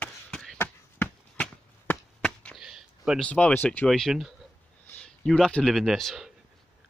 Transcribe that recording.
But in a survival situation, you would have to live in this.